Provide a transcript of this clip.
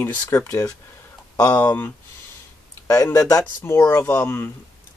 Descriptive. And that's more of